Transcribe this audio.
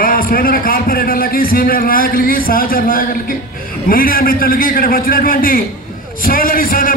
సోదర కార్పొరేటర్లకి, సీనియర్ నాయకులకి, సహచర నాయకులకి, మీడియా మిత్రులకి, ఇక్కడికి వచ్చినటువంటి సోదరి సోదరు.